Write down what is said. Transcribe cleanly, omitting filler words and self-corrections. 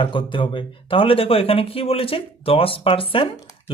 করতে হবে। তাহলে দেখো এখানে কি বলেছে, 10%